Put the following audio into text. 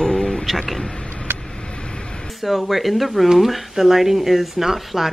Check in. So we're in the room. The lighting is not flattering.